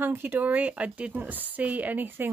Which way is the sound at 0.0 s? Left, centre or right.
Right.